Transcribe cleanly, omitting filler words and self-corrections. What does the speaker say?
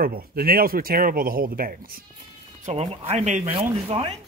The nails were terrible to hold the bags. So I made my own design.